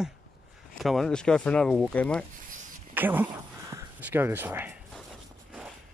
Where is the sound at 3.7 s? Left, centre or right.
Centre.